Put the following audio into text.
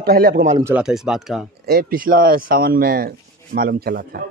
पहले आपको मालूम चला था इस बात का? ये पिछला सावन में मालूम चला था।